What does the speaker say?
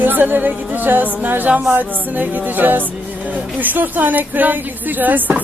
Gözelere gideceğiz, Mercan Vadisi'ne gideceğiz. 3-4 tane köye gideceğiz.